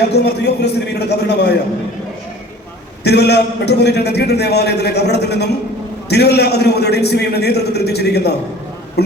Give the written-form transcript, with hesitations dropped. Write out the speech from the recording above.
യാക്കോബ് മാർ തിയോഫിലോസ് തിരുമേനിയുടെ കബറിടമായ Thiruvalla metropolitan cathedral ദേവാലയത്തിലെ കബറിടത്തിൽ നിന്നും തിരുവല്ല അതിരൂപതയുടെ MCYയുടെ നേതൃത്വത്തിൽ എത്തിച്ചിരിക്കുന്ന.